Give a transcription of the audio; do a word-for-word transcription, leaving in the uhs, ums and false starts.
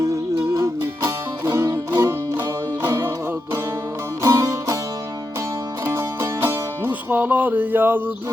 Gördüm yayladan. Muskalar yazdı.